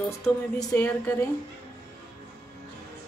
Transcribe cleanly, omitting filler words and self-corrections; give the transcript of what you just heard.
दोस्तों में भी शेयर करें।